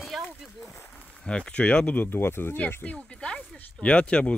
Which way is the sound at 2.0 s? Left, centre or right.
Left.